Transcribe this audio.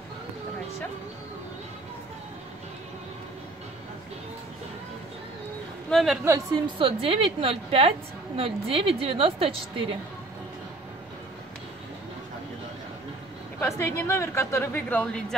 Давай еще. Номер 0709 05 09 94. И последний номер, который выиграл.